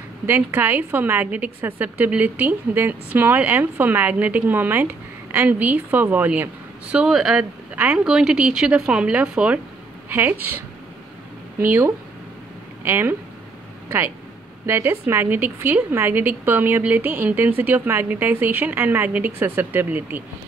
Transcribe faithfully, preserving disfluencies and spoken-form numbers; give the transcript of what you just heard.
Then chi for magnetic susceptibility, then small m for magnetic moment, and V for volume. So uh, I am going to teach you the formula for H, mu, M, chi. That is magnetic field, magnetic permeability, intensity of magnetization and magnetic susceptibility.